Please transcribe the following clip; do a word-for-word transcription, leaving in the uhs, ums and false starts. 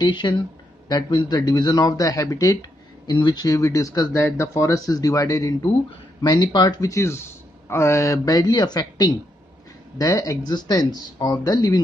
That means the division of the habitat, in which we discussed that the forest is divided into many parts, which is uh, badly affecting the existence of the living.